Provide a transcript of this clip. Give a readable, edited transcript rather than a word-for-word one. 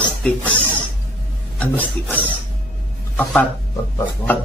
Sticks. Ano ba sticks? Patat. Patat.